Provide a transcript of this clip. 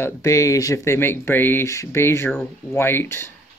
Beige, if they make beige, beige or white.